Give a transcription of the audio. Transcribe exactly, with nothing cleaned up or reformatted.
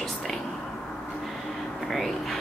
Interesting. All right.